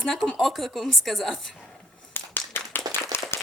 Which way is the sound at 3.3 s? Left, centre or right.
Left.